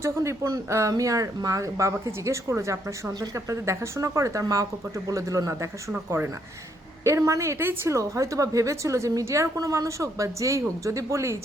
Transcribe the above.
যখন রিপন মিয়ার মা বাবাকে জিজ্ঞেস করলো যে আপনার সন্তানকে আপনাদের দেখাশোনা করে, তার মা কপটে বলে দিল না, দেখাশোনা করে না। এর মানে এটাই ছিল, হয়তো বা ভেবেছিল যে মিডিয়ার কোনো মানুষ হোক বা যেই হোক, যদি বলি।